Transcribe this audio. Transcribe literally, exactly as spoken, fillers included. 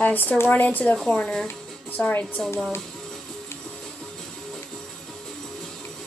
Guys, to run into the corner. Sorry, it's so low.